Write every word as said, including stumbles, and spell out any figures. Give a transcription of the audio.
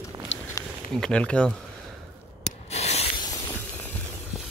En knaldkæde.